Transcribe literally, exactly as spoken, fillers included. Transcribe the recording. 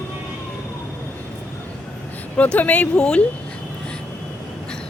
প্রথমেই ভুল।